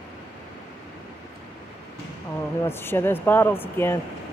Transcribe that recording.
Oh, he wants to show those bottles again.